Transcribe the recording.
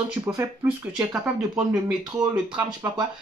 Tu préfères plus que tu es capable de prendre le métro, le tram, je sais pas quoi.